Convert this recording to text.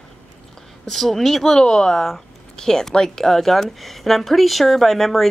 This little neat little gun, and I'm pretty sure by memory